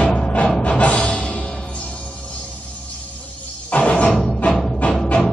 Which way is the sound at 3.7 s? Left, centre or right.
Left.